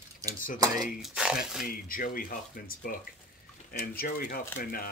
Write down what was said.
And so they sent me Joey Huffman's book. And Joey Huffman,